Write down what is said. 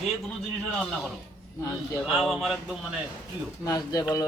যে কোনো জিনিসের রান্না করো, মাছ দিয়ে লাউ আমার একদম মানে প্রিয়। মাছ দিয়ে ভালো।